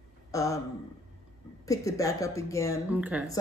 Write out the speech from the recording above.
Picked it back up again. Okay.